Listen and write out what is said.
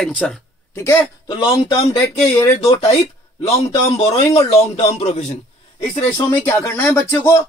ठीक है, तो long term debt के ये दो type, long term borrowing और long term provision. इस रेशो में क्या करना है बच्चे को?